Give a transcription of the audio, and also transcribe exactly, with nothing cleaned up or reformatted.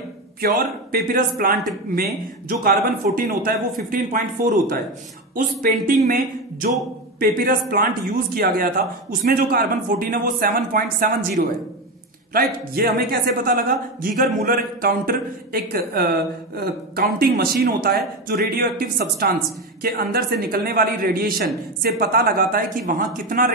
Pure papyrus plant में जो carbon fourteen होता है वो fifteen point four होता है। उस पेंटिंग में जो papyrus plant use किया गया था उसमें जो कार्बन फोर्टीन है वो seven point seven zero है, राइट। ये हमें कैसे पता लगा? Geiger Muller counter एक काउंटिंग मशीन होता है जो radio active substance के अंदर से निकलने वाली रेडिएशन से पता लगाता है कि वहां कितना।